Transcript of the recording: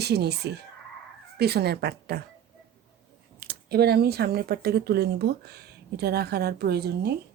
নিছি পিছনের পাটটা। এবার আমি সামনের পাটটাকে তুলে নিব, এটা রাখার আর প্রয়োজন নেই।